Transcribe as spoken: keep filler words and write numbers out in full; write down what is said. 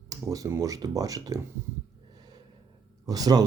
Ось ви можете бачити. Сразу.